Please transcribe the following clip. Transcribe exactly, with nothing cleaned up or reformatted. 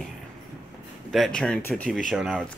That turned to a T V show. Now it's